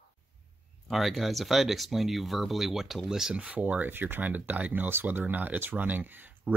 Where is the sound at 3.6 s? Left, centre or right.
Right.